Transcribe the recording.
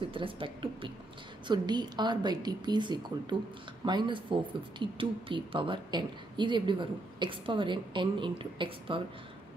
With respect to p. So dr by dp is equal to minus 452 p power n. இது எப்படி வரும்? X power n, n into x power.